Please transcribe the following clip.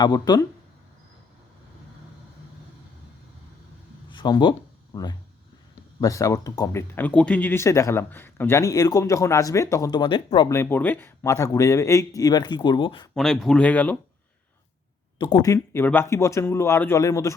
আবর্তন সম্ভব নয়। ব্যাস, আবর্তন কমপ্লিট। আমি কঠিন জিনিসটাই দেখালাম, কারণ জানি এরকম যখন আসবে তখন তোমাদের প্রবলেমে পড়বে, মাথা ঘুরে যাবে, এই এবার কি করব, মনে হয় ভুল হয়ে গেল। তো কঠিন। এবার বাকি বচনগুলো আরও জলের মতো।